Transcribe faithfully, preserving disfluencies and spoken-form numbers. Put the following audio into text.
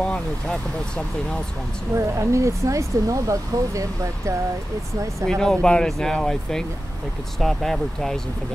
On and talk about something else once in a while. Well, I mean, it's nice to know about COVID, but uh, it's nice to have other We know about it now, news, yeah. I think. Yeah. They could stop advertising for the.